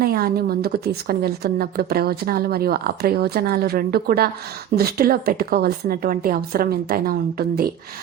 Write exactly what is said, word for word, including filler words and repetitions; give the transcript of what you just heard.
నిర్ణయాన్ని ముందుకు తీసుకొని వెళ్తున్నప్పుడు ప్రయోజనాలు మరియు అప్రయోజనాలు రెండు కూడా దృష్టిలో పెట్టుకోవాల్సినటువంటి అవసరం ఎంతైనా ఉంటుంది.